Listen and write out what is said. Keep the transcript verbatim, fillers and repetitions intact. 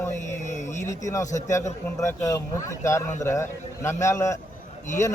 ಈ ಈ ರೀತಿ ನಾವು ಸತ್ಯಾಗ್ರಹ ಕುಂಡ್ರಾಕ ಮುಖ್ಯ ಕಾರಣ ಅಂದ್ರೆ ನಮ್ಮ ಮ್ಯಾಲ ಏನು.